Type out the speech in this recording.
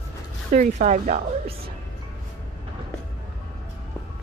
$35.